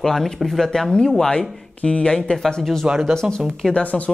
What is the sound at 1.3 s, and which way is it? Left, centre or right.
Speech, left.